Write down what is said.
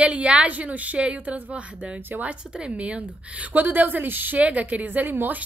Ele age no cheio transbordante. Eu acho isso tremendo. Quando Deus ele chega, queridos, ele mostra